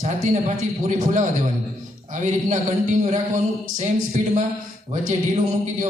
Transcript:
છાતીને પાછી પૂરી ફૂલાવા દેવાની. આવી રીતના કન્ટિન્યુ રાખવાનું સેમ સ્પીડમાં, વચ્ચે ઢીલું મૂકી દો.